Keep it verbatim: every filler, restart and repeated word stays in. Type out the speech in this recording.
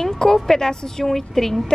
Cinco pedaços de um e trinta.